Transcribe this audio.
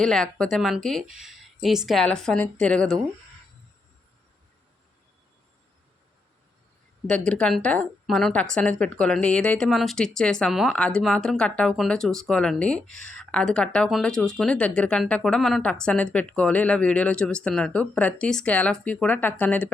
లేకపోతే మనకి ఈ స్కాలప్ అనేది తిరగదు. దగ్గరకంట మనం టక్స్ అనేది పెట్టుకోవాలండి. ఏదైతే మనం స్టిచ్ చేసామో అది మాత్రం కట్ అవ్వకుండా చూసుకోవాలండి. అది కట్ అవ్వకుండా చూసుకుని దగ్గరకంట కూడా మనం టక్స్ అనేది పెట్టుకోవాలి. ఇలా వీడియోలో చూపిస్తున్నట్టు ప్రతి స్కాలప్కి కూడా టక్ అనేది.